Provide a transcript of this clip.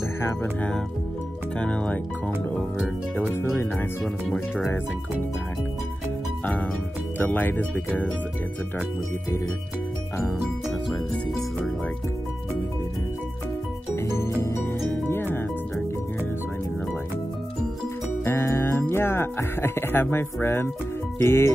The half and half, kind of like combed over. It looks really nice when it's moisturized and combed back. The light is because it's a dark movie theater. That's why the seats are like movie theaters. And yeah, it's dark in here, so I need the light. And yeah, I have my friend. He